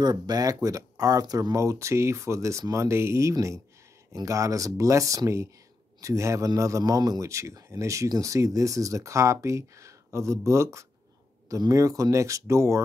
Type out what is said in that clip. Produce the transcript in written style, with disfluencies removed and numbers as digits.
We're back with Arthur Motee for this Monday evening, and God has blessed me to have another moment with you. And as you can see, this is the copy of the book, The Miracle Next Door.